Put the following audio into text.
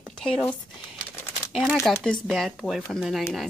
Potatoes. And I got this bad boy from the 99